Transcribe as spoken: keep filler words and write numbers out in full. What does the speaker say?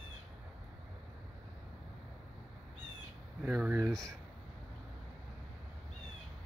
There he is.